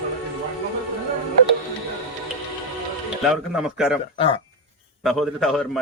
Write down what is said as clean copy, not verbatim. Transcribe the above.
എല്ലാവർക്കും നമസ്കാരം. സഹോദരി സഹോദരന്മാർ.